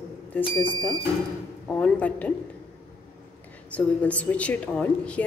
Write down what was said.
This is the on button. So we will switch it on. Here.